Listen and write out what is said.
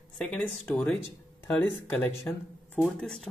Second is storage, third is collection, fourth is